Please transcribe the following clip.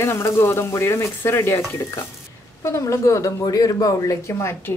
നമ്മുടെ ഗോതമ്പ് പൊടിയുടെ മിക്സ് റെഡിയാക്കി എടുക്കാം. അപ്പോൾ നമ്മൾ ഗോതമ്പ് പൊടി ഒരു ബൗളിലേക്ക് മാറ്റി.